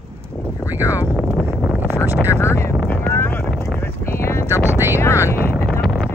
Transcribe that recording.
Here we go. The first ever Double Dane run.